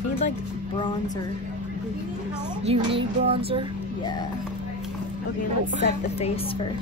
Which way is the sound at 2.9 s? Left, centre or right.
Centre.